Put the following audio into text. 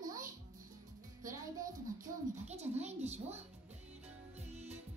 ない。プライベートな興味だけじゃないんでしょ。